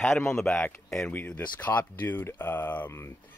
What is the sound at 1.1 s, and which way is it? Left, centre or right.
Speech, left.